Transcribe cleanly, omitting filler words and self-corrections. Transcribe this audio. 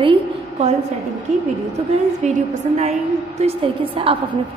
Call setting की video. तो guys video पसंद आई तो इस तरीके से आप अपने।